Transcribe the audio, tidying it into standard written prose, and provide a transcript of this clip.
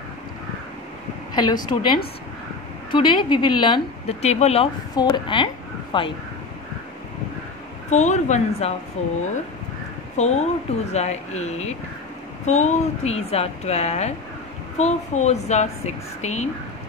Hello students, today we will learn the table of 4 and 5. 4 ones are 4, 4 twos are 8, 4 threes are 12, 4 fours are 16,